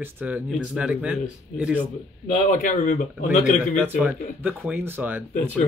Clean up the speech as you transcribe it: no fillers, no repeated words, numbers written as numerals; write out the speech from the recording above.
Mr. Numismatic Man. It is. No, I can't remember. I'm not going to commit to it. The Queen side. That's right.